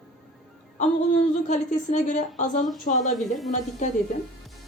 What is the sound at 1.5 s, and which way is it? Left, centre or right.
A woman's voice, left.